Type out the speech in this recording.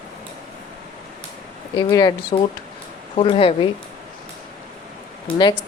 ایہہ وی red suit full heavy. Next.